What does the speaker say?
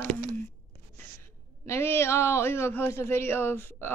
Maybe I'll even post a video of